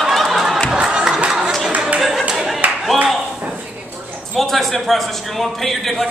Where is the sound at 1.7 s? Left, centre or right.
Right.